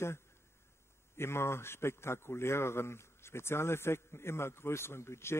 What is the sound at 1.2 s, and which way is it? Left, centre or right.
A man's voice, left.